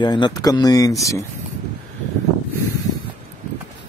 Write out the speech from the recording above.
На тканинці.